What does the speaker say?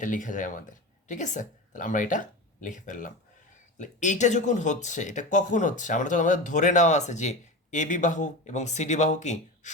এটা লেখা যায় আমাদের, ঠিক আছে? তাহলে আমরা এটা লিখে ফেললাম। তাহলে এইটা যখন হচ্ছে, এটা কখন হচ্ছে? আমরা তো আমাদের ধরে নেওয়া আছে যে এবি বাহু এবং সিডি বাহু কি?